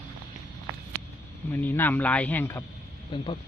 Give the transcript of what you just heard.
มื้อนี้น้ำลายแห้งครับเบิ่งผัก